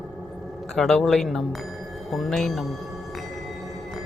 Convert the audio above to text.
கடவுளை நம்பு, உன்னை நம்பு.